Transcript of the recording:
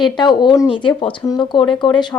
এটা ও নিজে পছন্দ করে করে সব।